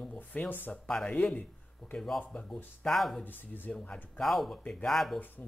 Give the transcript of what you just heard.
Uma ofensa para ele, porque Rothbard gostava de se dizer um radical, apegado aos